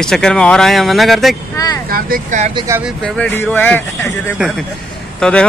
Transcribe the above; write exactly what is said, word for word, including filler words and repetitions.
इस चक्कर में और आए हम ना कार्तिक। हाँ। कार्तिक कार्तिक का भी फेवरेट हीरो है अजय देवगन। तो देखो।